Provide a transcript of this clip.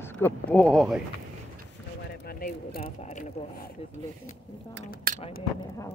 Good boy. You know why that my neighbor was outside in the garage just looking. You saw him right there in that house.